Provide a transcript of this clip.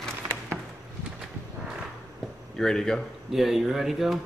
You ready to go? Yeah, you ready to go?